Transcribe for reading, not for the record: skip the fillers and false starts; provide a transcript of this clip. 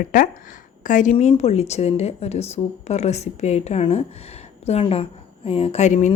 കരിമീൻ പൊള്ളിച്ചതിന്റെ ഒരു super recipe ആയിട്ടാണ്. ഇത് കണ്ടോ, കരിമീൻ.